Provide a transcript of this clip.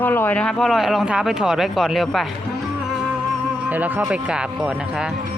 พ่อลอยนะคะ พ่อลอยเอารองเท้าไปถอดไว้ก่อนเร็วไป เดี๋ยวเราเข้าไปกราบก่อนนะคะ